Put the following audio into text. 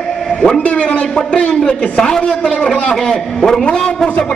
ஒண்டி வீரனை பற்றி இன்றைக்கு சாதிய தலைவர்களாக ஒரு முலாம் பூசப்பட்ட.